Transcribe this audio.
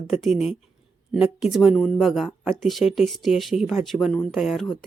पद्धतीने नक्कीच बनवून बघा, अतिशय टेस्टी अशी ही भाजी बनवून तयार होते.